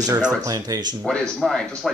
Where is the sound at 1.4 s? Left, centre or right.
Centre.